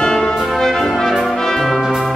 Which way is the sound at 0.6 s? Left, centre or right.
Centre.